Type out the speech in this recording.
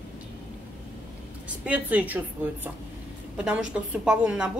Специи чувствуются, потому что в суповом наборе.